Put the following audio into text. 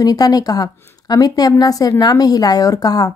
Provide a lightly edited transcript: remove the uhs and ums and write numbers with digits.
सुनीता ने कहा। अमित ने अपना सिर ना में हिलाया और कहा।